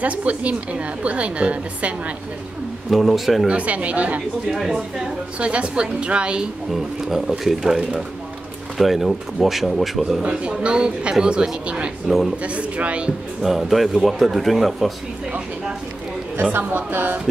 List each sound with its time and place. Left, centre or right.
0.0 s a woman's voice: right
2.9 s speech: centre
3.4 s a woman's voice: right
4.5 s speech: centre
5.4 s a woman's voice: right
7.1 s speech: centre
10.2 s a woman's voice: centre
13.4 s speech: centre
16.5 s a woman's voice: right